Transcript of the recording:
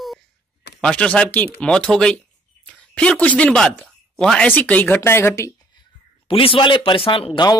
Master साहब की मौत हो गई। फिर कुछ दिन बाद वहां ऐसी कई घटनाएं घटी। पुलिस वाले परेशान, गांव।